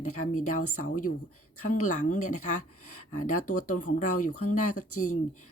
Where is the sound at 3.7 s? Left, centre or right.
Left.